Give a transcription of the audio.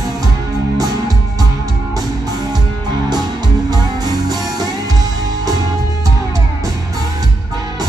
(no speech)